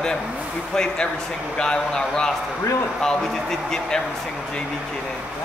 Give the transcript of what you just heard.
Them. We played every single guy on our roster. Really? We just didn't get every single JV kid in.